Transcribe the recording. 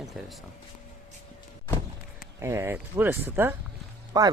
Enteresan. Evet, burası da.